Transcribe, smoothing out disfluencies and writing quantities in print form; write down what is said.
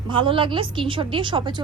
ভালো লাগলে স্ক্রিনশট দিয়ে শপে।